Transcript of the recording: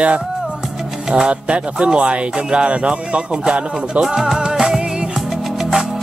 Test ở phía ngoài, cho ra là nó có không gian nó không được tốt.